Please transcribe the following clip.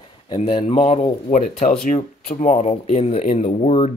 And then model what it tells you to model in the Word.